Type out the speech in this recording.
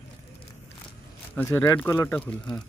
ହଁ, ସେ ରେଡ୍ କଲର୍ଟା ଖୋଲ। ହଁ।